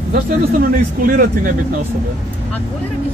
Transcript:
Zašto jednostavno ne iskulirati nebitne osobe? A kuliram ih.